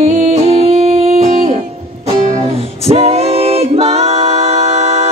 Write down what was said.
Take my